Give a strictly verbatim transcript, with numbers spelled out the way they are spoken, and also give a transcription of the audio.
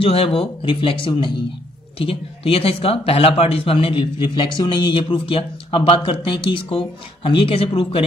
जो है वो रिफ्लेक्सिव नहीं है, ठीक है। तो ये था इसका पहला पार्ट जिसमें हमने रिफ्लेक्सिव नहीं है ये प्रूव किया। अब बात करते हैं कि इसको हम ये कैसे प्रूव करें।